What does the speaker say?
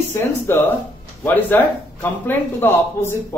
Sends the, what is that, complaint to the opposite.